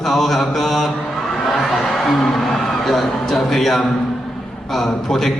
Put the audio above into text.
เขาครับก็ จะพยายามprotect.